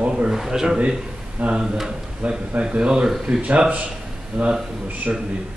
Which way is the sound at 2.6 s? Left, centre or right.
Right.